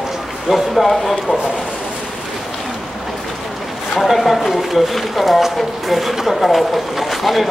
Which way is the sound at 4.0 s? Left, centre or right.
Centre.